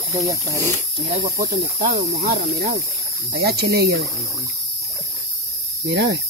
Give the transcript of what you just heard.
Mira el guapote donde está, mojarra, mira. Allá cheleya, ve. Mira, ve.